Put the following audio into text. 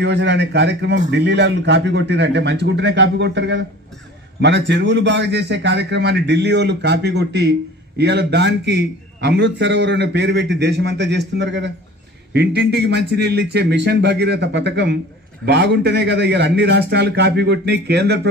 యోజన అనే కార్యక్రమం ఢిల్లీలో కాపీ కొట్టిరంటే మంచిగుంటేనే కాపీ కొట్టారు కదా. మన చెరువులు బాగా చేసే కార్యక్రమాన్ని ఢిల్లీ వాళ్ళు కాపీ కొట్టి ఇవాళ దానికి అమృత్ సరోవర్ అనే పేరు పెట్టి దేశమంతా చేస్తున్నారు కదా. ఇంటింటికి మంచినీళ్ళు ఇచ్చే మిషన్ భగీరథ పథకం బాగుంటేనే కదా ఇవాళ అన్ని రాష్ట్రాలు కాపీ కొట్టినాయి. కేంద్ర.